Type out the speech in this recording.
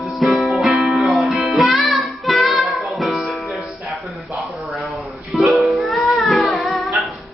Disco floor, and they're all like, all like sitting there snapping and bopping around.